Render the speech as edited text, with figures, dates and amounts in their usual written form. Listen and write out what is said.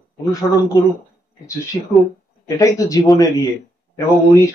অনুসরণ করুক, কিছু শিখুক, এটাই তো জীবনের ইয়ে। এবং উনি